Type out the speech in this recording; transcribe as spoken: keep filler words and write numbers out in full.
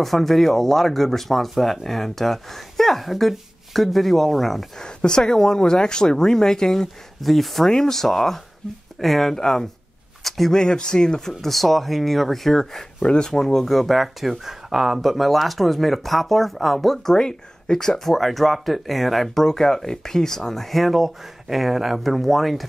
A fun video, a lot of good response for that, and uh, yeah, a good good video all around. The second one was actually remaking the frame saw, and um, you may have seen the, the saw hanging over here where this one will go back to, um, but my last one was made of poplar. Uh, worked great, except for I dropped it and I broke out a piece on the handle, and I've been wanting to